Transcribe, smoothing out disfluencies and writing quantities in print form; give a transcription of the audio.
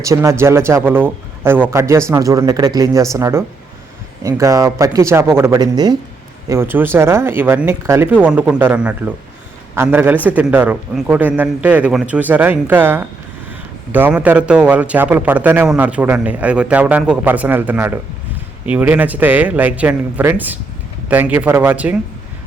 చిన్న జల్ల చేపలు అది కట్ చేస్తున్నాడు చూడండి, ఇక్కడే క్లీన్ చేస్తున్నాడు. ఇంకా పక్కి చేప ఒకటి పడింది. ఇగో చూసారా, ఇవన్నీ కలిపి వండుకుంటారు అన్నట్లు, అందరు కలిసి తింటారు. ఇంకోటి ఏంటంటే ఇది కొన్ని చూసారా, ఇంకా దోమతెరతో వాళ్ళు చేపలు పడుతూనే ఉన్నారు చూడండి. అది తేవడానికి ఒక పర్సన్ వెళ్తున్నాడు. ఈ వీడియో నచ్చితే లైక్ చేయండి friends. Thank you for watching.